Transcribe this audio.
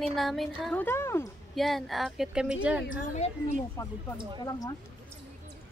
Namin ha. Go down. Yan, aakyat kami dyan ha. Mamaya tingnan mo, pagod-pagod ka lang ha.